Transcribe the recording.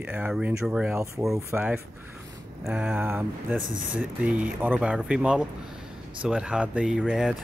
Range Rover L405. This is the autobiography model, so it had the red